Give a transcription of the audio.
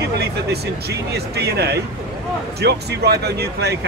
You believe that this ingenious DNA, deoxyribonucleic